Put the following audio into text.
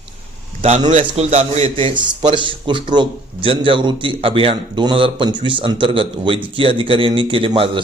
Danoli high school, Danoli येथे स्पर्श कुष्ठरोग जनजागृती अभियान 2025 अंतर्गत वैद्यकीय अधिकारी यांनी केले मार्गदर्शन.